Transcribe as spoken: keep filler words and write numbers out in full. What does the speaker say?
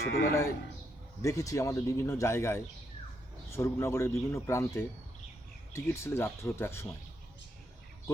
ছোটোবেলায় দেখেছি আমাদের বিভিন্ন জায়গায়, স্বরূপনগরের বিভিন্ন প্রান্তে টিকিট সেলে যাত্রা হতো এক সময়।